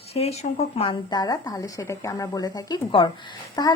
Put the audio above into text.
সেই সংখ্যক মান দ্বারা, তাহলে সেটাকে আমরা বলে থাকি গড়। তাহলে।